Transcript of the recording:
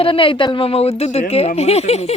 ಥರನೇ ಆಯ್ತಲ್ಲ ಮಾಮ ಉದ್ದುದ್ದಕ್ಕೆ.